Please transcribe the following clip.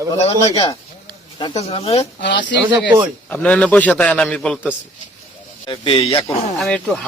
আপনি এনে বসে থাকেন, আমি বলতেছি। ইয়া করবো। আমি একটু।